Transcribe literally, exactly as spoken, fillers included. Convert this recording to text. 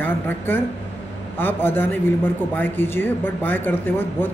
ध्यान रखकर आप अदानी विल्मर को बाय कीजिए, बट बाय करते वक्त बहुत।